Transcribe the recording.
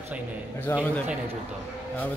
এয়ারপ্লেনে জুতো। আমাদের।